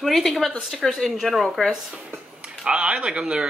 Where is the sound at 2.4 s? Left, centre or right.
Right.